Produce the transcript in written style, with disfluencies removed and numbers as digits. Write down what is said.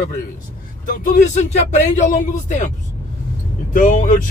Prejuízo. Então tudo isso a gente aprende ao longo dos tempos. Então eu